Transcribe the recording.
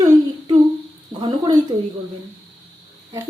একটু ঘন করেই তৈরি করবেন। এক।